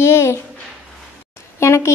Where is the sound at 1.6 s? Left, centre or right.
Left.